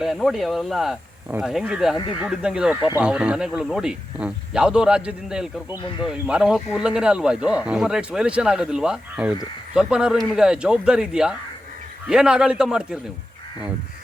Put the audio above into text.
ನೋಡಿ ಅವರೆಲ್ಲ ಹೆಂಗಿದೆ, ಹಂದಿ ಗೂಡಿದ್ದಂಗಿದೆ ಪಾಪ ಅವ್ರ ಮನೆಗಳು ನೋಡಿ. ಯಾವುದೋ ರಾಜ್ಯದಿಂದ ಇಲ್ಲಿ ಕರ್ಕೊಂಡ್ಬಂದು ಈ ಮಾನವ ಹಕ್ಕು ಉಲ್ಲಂಘನೆ ಅಲ್ವಾ ಇದು? Human rights violation ಆಗೋದಿಲ್ವಾ? ಹೌದು. ಸ್ವಲ್ಪನಾದ್ರು ನಿಮ್ಗೆ ಜವಾಬ್ದಾರಿ ಇದೆಯಾ? ಏನ್ ಆಡಳಿತ ಮಾಡ್ತೀರಿ ನೀವು? ಹೌದು.